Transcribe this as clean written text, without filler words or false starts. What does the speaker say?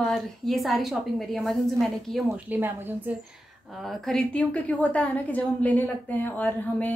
और ये सारी शॉपिंग मेरी अमेज़न से मैंने की है। मोस्टली मैं अमेज़न से ख़रीदती हूँ, क्योंकि होता है ना कि जब हम लेने लगते हैं और हमें।